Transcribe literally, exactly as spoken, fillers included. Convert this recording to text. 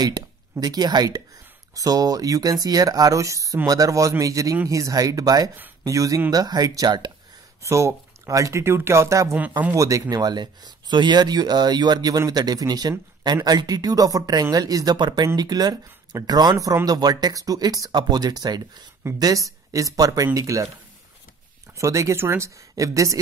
Height, देखिए height. So you can see here Aarush mother was measuring his height by using the height chart. So altitude क्या होता है अब हम, हम वो देखने वाले हैं। So here you you are given with the definition, an altitude of a triangle is the perpendicular drawn from the vertex to its opposite side. This is perpendicular. So देखिए students, if this